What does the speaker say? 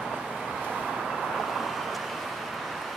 (no speech)